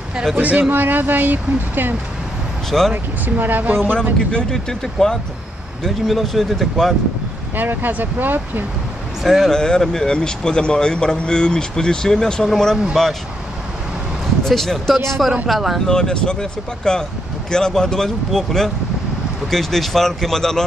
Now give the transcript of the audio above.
Tá Você morava aí quanto tempo? Senhora? Você morava Pô, eu morava aqui desde 84, desde 1984. Era casa própria? Era, a minha esposa, eu morava, eu e minha esposa em cima e minha sogra morava embaixo. Vocês todos foram pra lá? Não, a minha sogra já foi pra cá, porque ela guardou mais um pouco, né? Porque eles falaram que ia mandar nós.